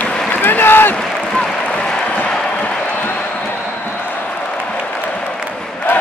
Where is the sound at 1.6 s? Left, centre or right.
Left.